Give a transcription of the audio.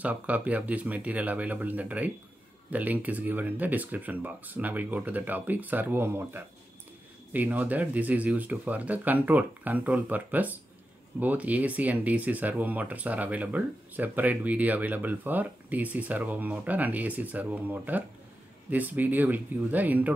Soft copy of this material available in the drive. The link is given in the description box. Now we'll go to the topic servomotor. We know that this is used for the control purpose. Both AC and DC servo motors are available. Separate video available for DC servo motor and AC servo motor. This video will give the